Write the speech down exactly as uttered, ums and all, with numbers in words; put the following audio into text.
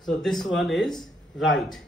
So this one is right.